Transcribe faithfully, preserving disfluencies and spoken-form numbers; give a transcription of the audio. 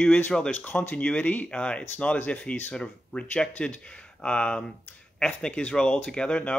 Israel. There's continuity. Uh, it's not as if he's sort of rejected um, ethnic Israel altogether. No.